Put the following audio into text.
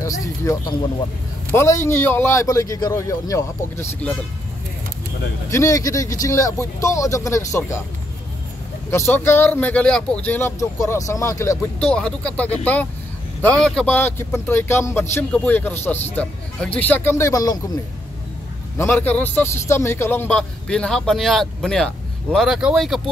ST ki ïoh tang 1 1. Balei ngi ïoh lai, balei ki Garo ïoh hynñiew hapoh ki district level? Kine ki dei ki jingleh buit tuh jong kane ka sorkar. Ka sorkar Meghalaya hapoh ka jingïalam jong Conrad Sangma ki leh buit tuh haduh katta katta da kaba ki pyntreikam ban shim kabu ïa ka roster system. Ha ka jingshisha kam dei ban long kumne. Namar ka roster system hi ka long ba phin hap ban ïaid bniah. Lada kawei ka